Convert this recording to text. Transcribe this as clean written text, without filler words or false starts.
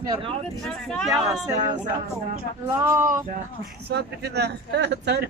Възхитява Съюза. Ло. Сватбите на царя.